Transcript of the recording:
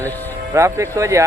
Traffic તો હજી.